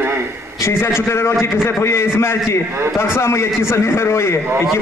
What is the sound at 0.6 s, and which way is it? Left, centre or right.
A man's voice, left.